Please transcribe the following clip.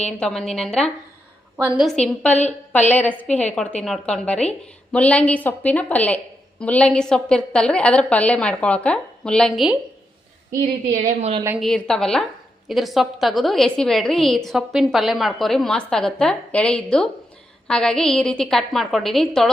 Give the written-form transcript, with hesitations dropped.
ಏನು ತೊಗೊಂಬಂದಿನಂದ್ರೆ ಒಂದು ಸಿಂಪಲ್ ಪಲ್ಯ ರೆಸಿಪಿ ಹೇಳ್ಕೊಡ್ತೀನಿ, ನೋಡ್ಕೊಂಡು ಬರ್ರಿ. ಮುಲ್ಲಂಗಿ ಸೊಪ್ಪಿನ ಪಲ್ಯ. ಮುಲ್ಲಂಗಿ ಸೊಪ್ಪು ಇರ್ತಲ್ರಿ, ಅದ್ರ ಪಲ್ಯ ಮಾಡ್ಕೊಳಕ್ಕೆ ಮುಲ್ಲಂಗಿ ಈ ರೀತಿ ಎಳೆ ಮುಲ್ಲಂಗಿ ಇರ್ತಾವಲ್ಲ, ಇದ್ರ ಸೊಪ್ಪು ತೆಗೆದು ಎಸಿಬೇಡ್ರಿ, ಈ ಸೊಪ್ಪಿನ ಪಲ್ಯ ಮಾಡ್ಕೊರಿ, ಮಸ್ತ್ ಆಗುತ್ತೆ ಎಳೆ ಇದ್ದು. ಹಾಗಾಗಿ ಈ ರೀತಿ ಕಟ್ ಮಾಡ್ಕೊಂಡಿನಿ.